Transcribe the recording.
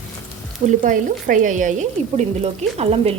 ఉల్లిపాయలు ఫ్రై అయ్యాయి. ఇప్పుడు ఇందులోకి అల్లం వెల్లుల్లి.